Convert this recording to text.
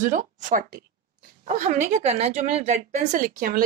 040। अब हमने क्या करना है, जो मैंने रेड पेन से लिखी है, मतलब।